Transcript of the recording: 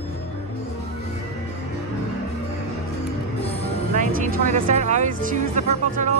1920 to start. Always choose the purple turtle.